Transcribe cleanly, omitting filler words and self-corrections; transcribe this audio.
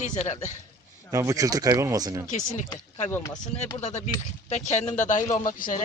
Herhalde. Ya bu kültür kaybolmasın yani. Kesinlikle kaybolmasın. Burada da bir, ben kendim de dahil olmak üzere.